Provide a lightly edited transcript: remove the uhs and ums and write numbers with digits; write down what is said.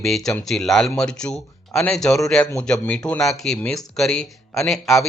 2 ચમચી લાલ મરચું અને જરૂરિયાત મુજબ મીઠું નાખી મિક્સ કરી અને આવી.